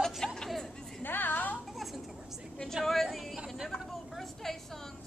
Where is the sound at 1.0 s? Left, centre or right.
Left.